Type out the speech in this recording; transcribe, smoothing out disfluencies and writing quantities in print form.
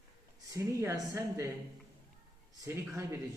Seni yensem de seni kaybedeceğim.